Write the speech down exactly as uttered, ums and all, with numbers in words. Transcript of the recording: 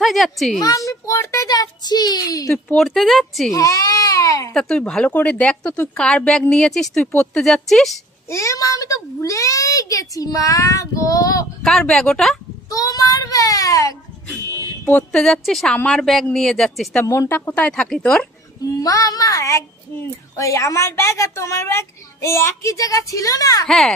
কোথায় যাচ্ছিস? মা, আমি পড়তে যাচ্ছি। তুই পড়তে যাচ্ছিস? হ্যাঁ। তা তুই ভালো করে দেখ তো, তুই কার ব্যাগ নিয়েছিস, তুই পড়তে যাচ্ছিস? এ মা, আমি তো ভুলেই গেছি মা গো। কার ব্যাগ ওটা? তোমার ব্যাগ। পড়তে যাচ্ছিস, আমার ব্যাগ নিয়ে যাচ্ছিস, তা মনটা কোথায় থাকে তোর? মা মা এক ওই আমার ব্যাগ আর তোমার ব্যাগ এই একই জায়গা ছিল না? হ্যাঁ।